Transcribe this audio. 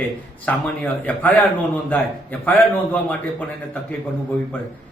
સામાન્ય એફઆઈઆર ન નોંધાય, એફઆઈઆર નોંધવા માટે પણ એને તકલીફ અનુભવવી પડે.